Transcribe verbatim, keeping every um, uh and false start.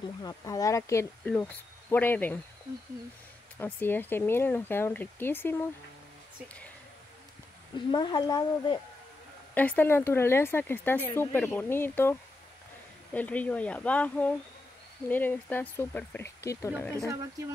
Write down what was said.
Vamos a, a dar a que los prueben. Uh-huh. Así es que miren, nos quedaron riquísimos. Sí. Más al lado de esta naturaleza que está súper bonito. El río allá abajo. Miren, está súper fresquito, la verdad.